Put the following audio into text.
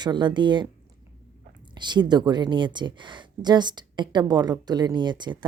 মশলা দিয়ে সিদ্ধ করে নিয়েছে, জাস্ট একটা বলক তুলে নিয়েছে।